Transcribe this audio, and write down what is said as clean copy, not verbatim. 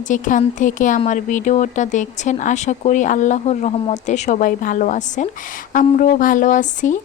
যেখান থেকে আমার ভিডিওটা দেখছেন, আশা করি আল্লাহর রহমতে সবাই ভালো আছেন। আমরাও ভালো আছি।